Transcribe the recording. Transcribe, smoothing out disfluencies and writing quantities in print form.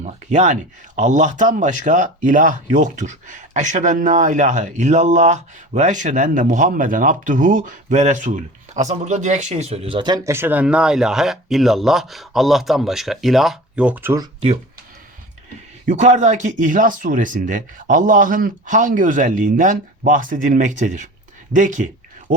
Yani Allah'tan başka ilah yoktur. Eşheden la ilahe illallah ve eşheden enne Muhammeden abduhu ve resulü. Aslında burada direkt şeyi söylüyor zaten. Eşheden la ilahe illallah, Allah'tan başka ilah yoktur diyor. Yukarıdaki İhlas suresinde Allah'ın hangi özelliğinden bahsedilmektedir? De ki,